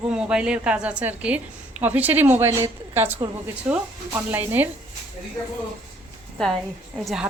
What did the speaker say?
মোবাইলের কাজ আছে আর কি, অফিসেরই মোবাইলের কাজ করব কিছু অনলাইনের। তাই এই যে হাত।